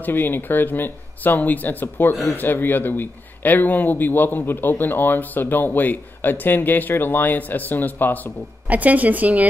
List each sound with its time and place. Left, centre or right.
0.0 s a man's voice: left
8.6 s speech: right